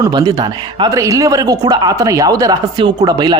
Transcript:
ಬಂದಿದ್ದಾನೆ. ಆದ್ರೆ ಇಲ್ಲಿಯವರೆಗೂ ಕೂಡ ಆತನ ಯಾವುದೇ ರಹಸ್ಯವೂ ಕೂಡ ಬಯಲಾಗಿಲ್ಲ.